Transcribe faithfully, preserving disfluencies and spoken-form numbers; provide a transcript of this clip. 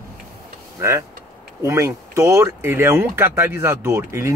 né? O mentor, ele é um catalisador, ele